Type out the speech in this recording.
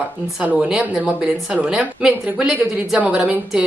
in salone, nel mobile in salone, mentre quelle che utilizziamo veramente